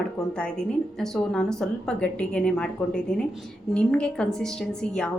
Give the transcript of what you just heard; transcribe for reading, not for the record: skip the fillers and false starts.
ಮಾಡ್ಕೊತಾ ಇದ್ದೀನಿ. ಸೊ ನಾನು ಸ್ವಲ್ಪ ಗಟ್ಟಿಗೆನೆ ಮಾಡ್ಕೊಂಡಿದ್ದೀನಿ. ನಿಮಗೆ ಕನ್ಸಿಸ್ಟೆನ್ಸಿ ಯಾವ